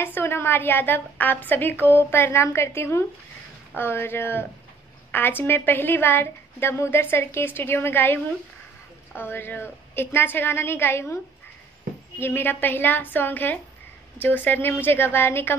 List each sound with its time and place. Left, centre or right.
0.0 s a woman's voice: left
12.2 s a woman's voice: left